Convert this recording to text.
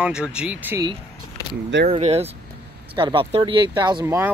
Challenger GT. And there it is. It's got about 38,000 miles.